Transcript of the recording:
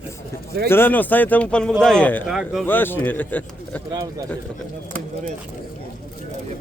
Któremu staje, temu Pan Bóg daje. Tak, dobrze. Właśnie. Sprawdza się.